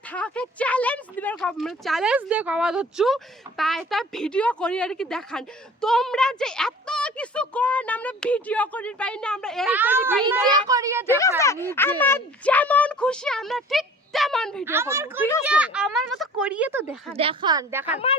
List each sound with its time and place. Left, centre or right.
0.1 s a woman's voice: centre
11.2 s a woman's voice: centre
17.2 s speech: centre
17.8 s a woman's voice: centre